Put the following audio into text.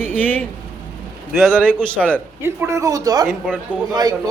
2021 সালের। ইনপুটের কবুতর। ইম্পোর্টেড কবুতর।